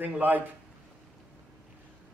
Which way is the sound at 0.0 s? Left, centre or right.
Right.